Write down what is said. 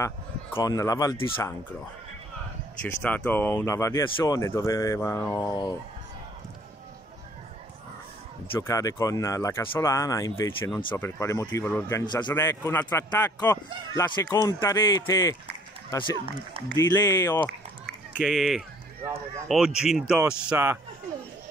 Con la Val di Sangro. C'è stata una variazione, dovevano giocare con la Casolana, invece non so per quale motivo l'organizzazione. Ecco un altro attacco, la seconda rete di Leo che oggi indossa.